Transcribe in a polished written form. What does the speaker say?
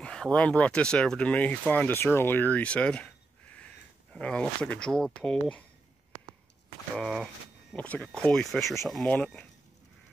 Ron brought this over to me. He found this earlier, he said. Looks like a drawer pull. Looks like a koi fish or something on it.